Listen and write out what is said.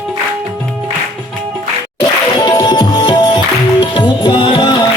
ઉતારા.